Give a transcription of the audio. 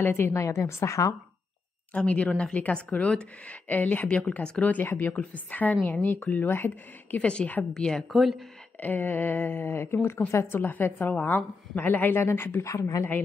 خالاتي هنا يعطيهم الصحة، راهم يديروا لنا في les casse-croûtes، اللي يحب ياكل كاسكروت، اللي يحب ياكل في الصحن، يعني كل واحد كيفاش يحب ياكل. كيما قلت لكم فاتت والله فاتت روعه مع العائلة. أنا نحب البحر مع العائلة.